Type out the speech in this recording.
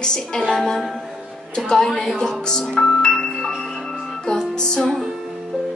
Elämän jokainen jakso. Katso.